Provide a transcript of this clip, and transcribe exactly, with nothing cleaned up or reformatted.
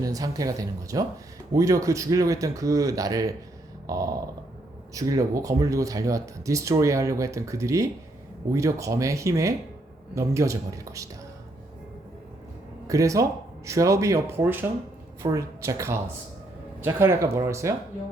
상태가 되는 거죠. 오히려 그 죽이려고 했던 그 나를 어, 죽이려고 검을 들고 달려왔던, destroy 하려고 했던 그들이 오히려 검의 힘에 넘겨져 버릴 것이다. 그래서 shall be a portion for jackals. Jackal이 아까 뭐라고 했어요?